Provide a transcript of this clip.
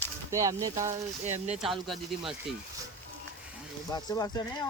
તો એમને ચાલુ કરી દીધી મસ્તી. બાગસો બાગસો નહીં.